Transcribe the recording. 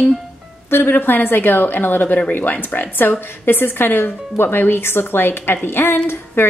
A little bit of plan as I go and a little bit of rewind spread. So this is kind of what my weeks look like at the end. Very